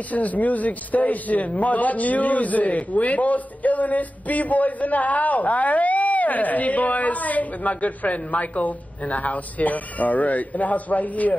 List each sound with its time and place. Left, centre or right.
0.1 s a man's voice: left